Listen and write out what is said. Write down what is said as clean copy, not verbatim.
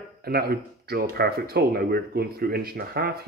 And that would drill a perfect hole. Now we're going through 1.5 inches.